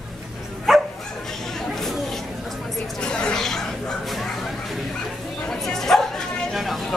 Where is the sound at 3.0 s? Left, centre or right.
Centre.